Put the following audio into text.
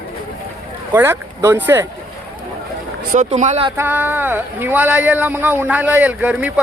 कडक 200. सो तुम्हाला आता हिवाळा येईल ना मग उन्हाळा येईल, गरमी.